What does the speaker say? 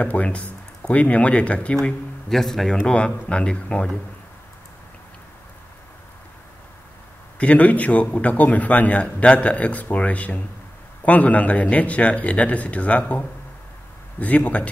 Points. Kwa hiyo 100 itakiwi, just naiondoa, naandika moja. Kitendo hicho utakuwa umefanya data exploration. Kwanza unaangalia nature ya dataset zako zipo katika.